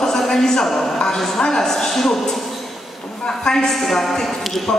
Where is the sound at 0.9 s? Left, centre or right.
Left.